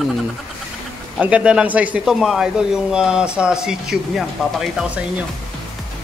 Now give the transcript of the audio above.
Ang ganda ng size nito mga idol, yung sa C-tube niya. Papakita ko sa inyo.